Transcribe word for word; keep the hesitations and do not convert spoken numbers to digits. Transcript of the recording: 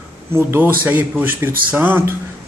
Mudou-se aí para o Espírito Santo.